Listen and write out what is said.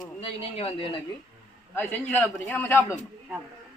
இன்னைக்கு நீங்கள் வந்து எனக்கு அது செஞ்சு தர போறீங்க, நம்ம சாப்பிடுவோம்.